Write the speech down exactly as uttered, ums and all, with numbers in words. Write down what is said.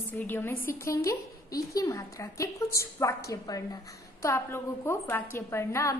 इस वीडियो में सीखेंगे ई की मात्रा के कुछ वाक्य पढ़ना। तो आप लोगों को वाक्य पढ़ना।